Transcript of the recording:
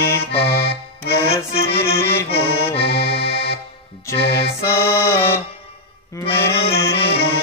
पा वैसी हो, जैसा मैंने।